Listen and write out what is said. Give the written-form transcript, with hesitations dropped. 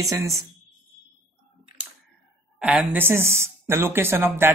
And this is the location of that.